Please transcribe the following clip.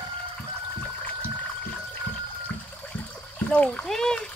Lâu thế.